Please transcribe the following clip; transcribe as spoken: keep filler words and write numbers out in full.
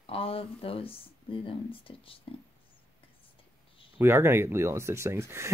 All of those Lilo and Stitch things. Stitch. We are gonna get Lilo and Stitch things.